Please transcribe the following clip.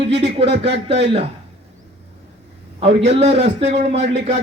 UGD ಕೊಡಕ್ಕಾಗ್ತಾ ಇಲ್ಲ, ಅವ್ರಿಗೆಲ್ಲ ರಸ್ತೆಗಳು ಮಾಡ್ಲಿಕ್ಕೆ.